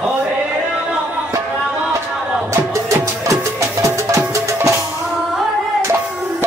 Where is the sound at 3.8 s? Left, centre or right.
Right.